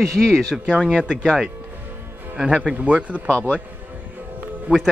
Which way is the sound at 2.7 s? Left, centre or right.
Right.